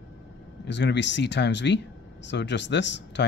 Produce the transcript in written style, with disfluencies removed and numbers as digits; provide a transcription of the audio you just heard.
is going to be C times V, so just this